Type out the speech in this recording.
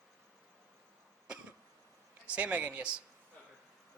Same again, yes. Okay.